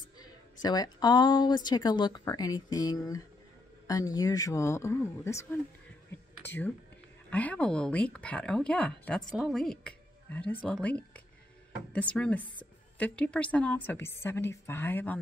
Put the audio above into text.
So I always take a look for anything unusual. Ooh, this one, I have a Lalique pattern. Oh yeah, that's Lalique. That is Lalique. This room is 50% off, so it'd be 75 on